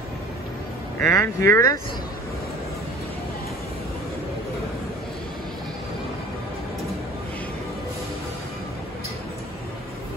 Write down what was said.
And here it is.